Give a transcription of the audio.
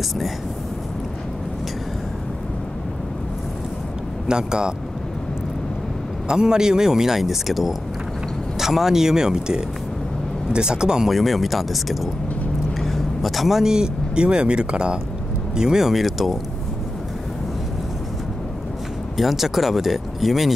ですね。なんかあんまり夢を見ないんですけど、たまに夢を見て、で昨晩も夢を見たんですけど、たまに夢を見るから、夢を見るとやんちゃクラブで夢に。